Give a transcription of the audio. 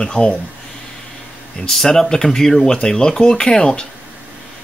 Home and set up the computer with a local account.